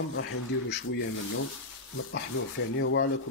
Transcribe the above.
راح نديرو شوية منه نطحنوه ثاني. هو على.